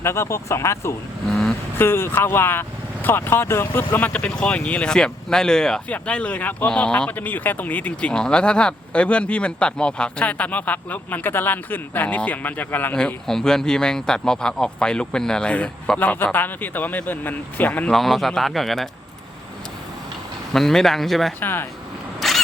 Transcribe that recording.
แล้วก็พวก 250 อืม คือคาวาถอดท่อเดิมปุ๊บแล้วมันจะเป็นคออย่างนี้เลยครับ เสียบได้เลยเหรอ เสียบได้เลยครับเพราะหม้อพักมันจะมีอยู่แค่ตรงนี้จริง อ๋อแล้วถ้าเอ้ยเพื่อนพี่มันตัดหม้อพัก ๆ ใช่ตัดหม้อพักแล้วมันก็จะลั่นขึ้น แต่อันนี้เสียงมันจะกำลัง เฮ้ย ดี ของเพื่อนพี่แม่งตัดหม้อพักออกไฟลุกเป็นอะไรเลยปับ ลองปับปับ สตาร์ทไหมพี่แต่ว่าไม่เบิ้ลมันเสียงมัน ลองสตาร์ทก่อนก็ได้ มันไม่ดังใช่ไหม ใช่